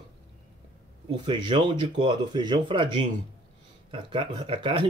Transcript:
O feijão de corda, o feijão fradinho, a carne.